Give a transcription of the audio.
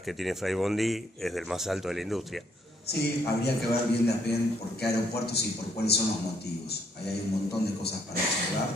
Que tiene Flybondi es del más alto de la industria. Sí, habría que ver bien por qué aeropuertos y por cuáles son los motivos. Ahí hay un montón de cosas para charlar.